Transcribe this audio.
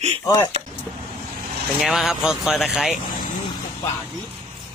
โอ้ย เป็นไงบ้างครับคนซอยตะไคร้ ปากดิ